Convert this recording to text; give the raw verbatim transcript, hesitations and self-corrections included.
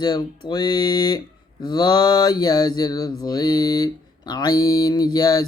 জের তি, য ইয়া জের জি, আইন ইয়া।